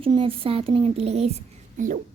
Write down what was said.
ഒരു സാധനം കണ്ടില്ലേ ഗൈസ്? നല്ല.